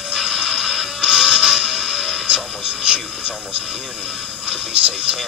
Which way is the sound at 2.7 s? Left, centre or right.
Right.